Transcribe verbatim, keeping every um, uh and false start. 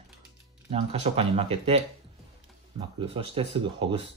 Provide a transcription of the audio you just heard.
何箇所かに巻けて巻く。そしてすぐほぐす。